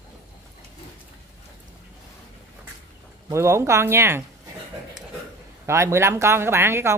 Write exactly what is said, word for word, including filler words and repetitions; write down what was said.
mười bốn con nha. Rồi mười lăm con các bạn, cái con.